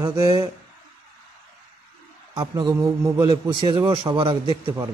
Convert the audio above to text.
সাথে আপনাকে মোবাইলে পৌঁছে যাব, সবার আগে দেখতে পারবেন।